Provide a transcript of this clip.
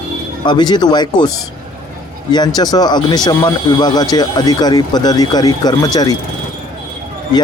अभिजित वायकोस यांच्यासह अग्निशमन विभागाचे अधिकारी, पदाधिकारी, कर्मचारी.